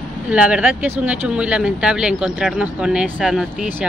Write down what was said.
La verdad que es un hecho muy lamentable encontrarnos con esa noticia.